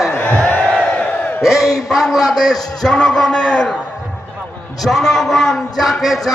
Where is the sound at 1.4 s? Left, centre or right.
Centre.